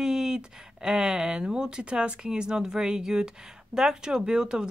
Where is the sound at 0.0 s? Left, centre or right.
Centre.